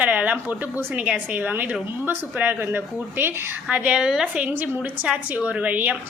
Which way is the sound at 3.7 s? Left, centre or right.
Right.